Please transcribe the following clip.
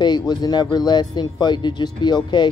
Fate was an everlasting fight to just be okay.